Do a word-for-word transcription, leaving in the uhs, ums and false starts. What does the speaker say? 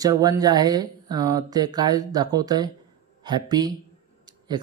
Picture one जे आहे ते काय दाखवत आहे? हॅपी.